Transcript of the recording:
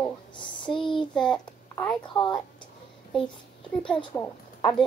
See that I caught a 3-pound smallmouth. I didn't.